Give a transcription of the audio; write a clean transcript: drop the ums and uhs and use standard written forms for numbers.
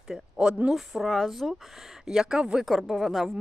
Одну фразу, яка викарбована в